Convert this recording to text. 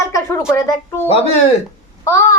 কাল শুরু করে দে একটু। ভাবি। ও।